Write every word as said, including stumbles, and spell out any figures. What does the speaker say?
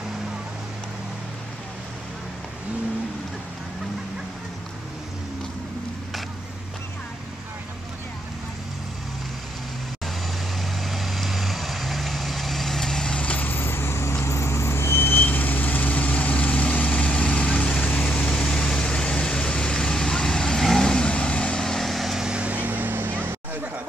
Haircut.